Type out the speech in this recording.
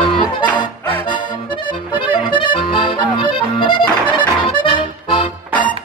(no speech)